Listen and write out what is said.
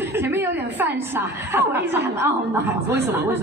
前面有点犯傻，但我一直很懊恼。为什么？为什么？